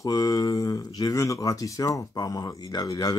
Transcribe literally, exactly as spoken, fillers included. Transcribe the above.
Euh, j'ai vu un autre ratisseur, apparemment, il avait, il avait.